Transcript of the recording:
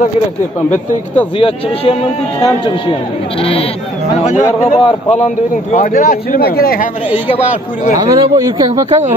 Kerak deyapman. Bitta ikkita ziyod chiqishi ham mumkin, kam chiqishi ham mumkin. Bu yerga borib falon deding, tuyon deding. Nima kerak, hamma uyga borib ko'rib. Mana bu erkak faqat.